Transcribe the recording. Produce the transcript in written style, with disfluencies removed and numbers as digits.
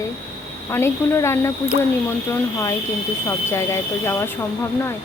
অনেকগুলো রান্না পুজোর নিমন্ত্রণ হয়, কিন্তু সব জায়গায় তো যাওয়া সম্ভব নয়।